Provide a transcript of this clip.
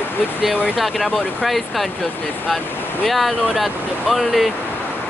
Which they were talking about the Christ consciousness, and we all know that the only